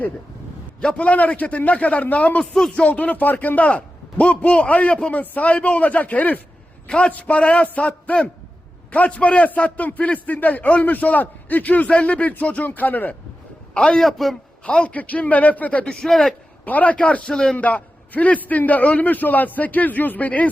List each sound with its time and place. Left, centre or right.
0.8 s a man's voice: centre
2.4 s speech: centre
2.8 s a man's voice: left
6.8 s a man's voice: centre
13.7 s a man's voice: centre
14.6 s a man's voice: centre
15.9 s speech: centre
16.6 s a man's voice: left; by 17.6 s centre
17.6 s a man's voice: left